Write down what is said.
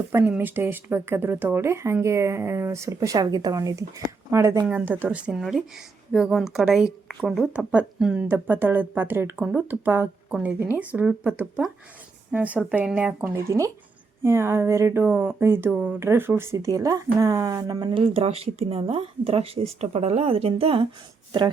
ತುಪ್ಪ ನಿಮ್ಮಿಷ್ಟ, ಎಷ್ಟು ಬೇಕಾದರೂ ತೊಗೊಳ್ಳಿ. ಹಾಗೆ ಸ್ವಲ್ಪ ಶಾವಿಗೆ ತೊಗೊಂಡಿದ್ದೀನಿ. ಮಾಡೋದು ಹೆಂಗಂತ ತೋರಿಸ್ತೀನಿ ನೋಡಿ. ಇವಾಗ ಒಂದು ಕಡಾಯಿ ಇಟ್ಕೊಂಡು ದಪ್ಪ ತಳದ ಪಾತ್ರೆ ಇಟ್ಕೊಂಡು ತುಪ್ಪ ಹಾಕ್ಕೊಂಡಿದ್ದೀನಿ. ಸ್ವಲ್ಪ ತುಪ್ಪ, ಸ್ವಲ್ಪ ಎಣ್ಣೆ ಹಾಕ್ಕೊಂಡಿದ್ದೀನಿ. ಅವೆರಡು ಇದು ಡ್ರೈ ಫ್ರೂಟ್ಸ್ ಇದೆಯಲ್ಲ, ನಮ್ಮ ಮನೇಲಿ ದ್ರಾಕ್ಷಿ ತಿನ್ನಲ್ಲ, ದ್ರಾಕ್ಷಿ ಇಷ್ಟಪಡಲ್ಲ, ಅದರಿಂದ ದ್ರಾಕ್ಷಿ.